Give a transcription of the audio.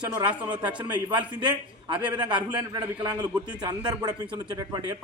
రాష్ట్రంలో తక్షణమే ఇవ్వాల్సిందే. అదేవిధంగా అర్హులైనటువంటి వికలాంగులు గుర్తించి అందరూ కూడా పింఛను వచ్చేటటువంటి.